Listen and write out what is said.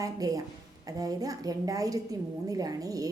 ഗയ. അതായത് 2003-ലാണ്.